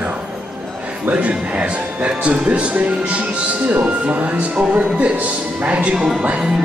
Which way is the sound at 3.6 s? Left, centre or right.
Right.